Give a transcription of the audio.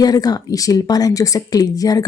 గా ఈ శిల్పాలను చూస్తే క్లియర్గా.